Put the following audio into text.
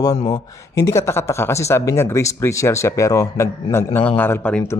Mo, hindi ka taka-taka kasi sabi niya grace preacher siya pero nangangaral pa rin ito.